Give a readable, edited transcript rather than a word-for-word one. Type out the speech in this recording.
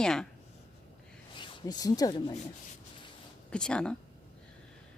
야. 근데 진짜 오랜만이야. 그렇지 않아?